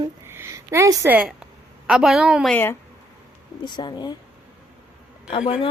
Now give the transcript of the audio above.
Neyse, abone olmayı. Bir saniye. Abone.